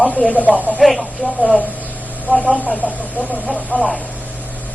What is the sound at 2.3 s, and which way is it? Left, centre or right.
Speech, right.